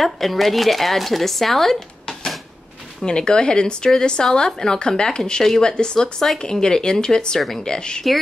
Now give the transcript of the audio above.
Up and ready to add to the salad. I'm going to go ahead and stir this all up, and I'll come back and show you what this looks like and get it into its serving dish. Here